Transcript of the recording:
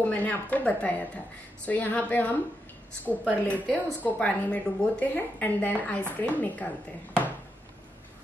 वो मैंने आपको बताया था। सो यहाँ पे हम स्कूपर लेते हैं, उसको पानी में डुबोते हैं and then ice cream निकालते हैं।